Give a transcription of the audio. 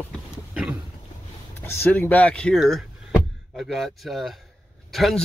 Sitting back here, I've got tons